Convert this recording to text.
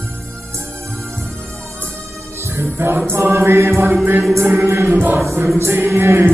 ശുദ്ധാത്മാവേ വന്നെന്നുള്ളിൽ വാസം ചെയ്യണമേ.